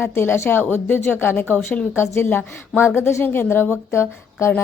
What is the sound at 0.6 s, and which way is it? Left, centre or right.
A woman's voice, left.